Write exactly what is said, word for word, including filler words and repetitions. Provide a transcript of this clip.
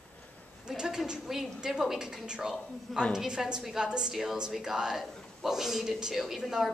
We took contr- we did what we could control. On defense, we got the steals, we got what we needed to, even though our